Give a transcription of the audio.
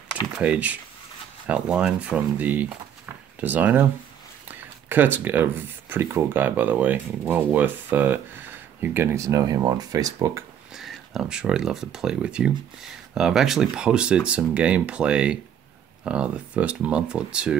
Two-page outline from the designer. Kurt's a pretty cool guy, by the way. Well worth you getting to know him on Facebook. I'm sure he'd love to play with you. I've actually posted some gameplay the first month or two.